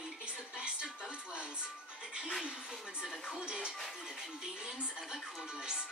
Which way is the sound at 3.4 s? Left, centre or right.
Right.